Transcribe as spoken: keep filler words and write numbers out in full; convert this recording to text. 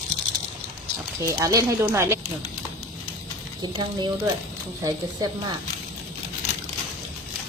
โอเคเอาเล่นให้ดูหน่อยเล่น กินทั้งนิ้วด้วยสงสัยจะแซ่บมาก